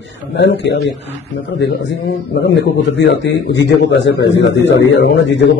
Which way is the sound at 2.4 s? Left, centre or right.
Left.